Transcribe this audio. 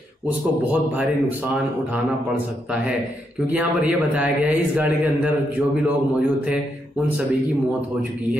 उसको बहुत भारी नुकसान उठाना पड़ सकता है, क्योंकि यहाँ पर यह बताया गया है इस गाड़ी के अंदर जो भी लोग मौजूद थे उन सभी की मौत हो चुकी है।